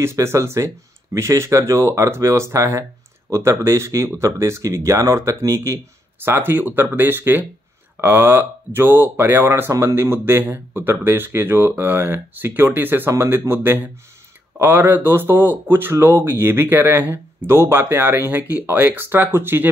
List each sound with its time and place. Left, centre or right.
0.0 s speech: right
6.2 s speech: right